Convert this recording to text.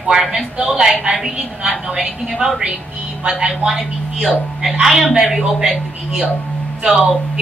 Requirements though, like I really do not know anything about Reiki, but I want to be healed, and I am very open to be healed. So